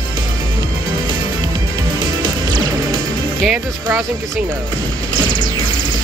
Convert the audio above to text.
Kansas Crossing Casino.